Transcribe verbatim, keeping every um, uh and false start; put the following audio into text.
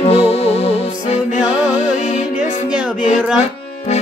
Mūsų meilės nebėra.